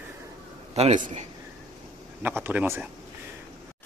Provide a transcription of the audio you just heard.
ダメですね。中取れません。